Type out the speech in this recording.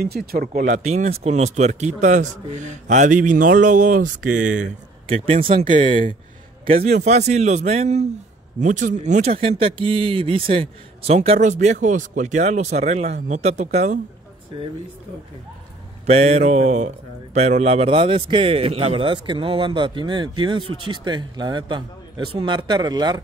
Pinche chorcolatines con los tuerquitas, adivinólogos que piensan que es bien fácil, los ven. Mucha gente aquí dice, son carros viejos, cualquiera los arregla. ¿No te ha tocado? Sí, he visto que... Pero la verdad es que no, banda, tienen su chiste, la neta. Es un arte arreglar.